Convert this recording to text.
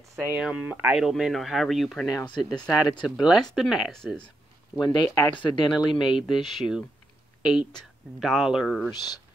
Sam Idelman, or however you pronounce it, decided to bless the masses when they accidentally made this shoe $8.